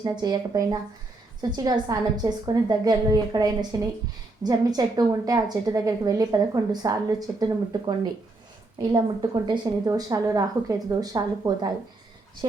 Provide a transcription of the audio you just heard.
చేయకపోయినా శుచిగా స్నానం చేసుకొని దగ్గరలో ఎక్కడైనా శని జమ్మి చెట్టు ఉంటే ఆ చెట్టు దగ్గరికి వెళ్ళి 11 సార్లు చెట్టును ముట్టుకోండి. ఇలా ముట్టుకుంటే శని దోషాలు, రాహుకేతు దోషాలు పోతాయి.